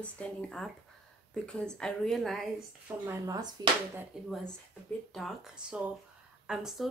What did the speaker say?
Standing up because I realized from my last video that it was a bit dark, so I'm still